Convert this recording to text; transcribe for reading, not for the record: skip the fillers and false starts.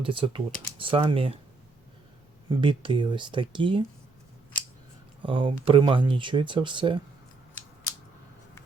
Тут. Самі біти ось такі. Примагнічується все.